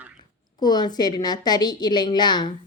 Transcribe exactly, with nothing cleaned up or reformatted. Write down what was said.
கு சரிண்ணா, தறி இல்லைங்களா?